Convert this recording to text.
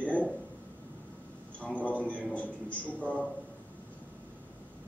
다음과 같은 내용을 좀 추가.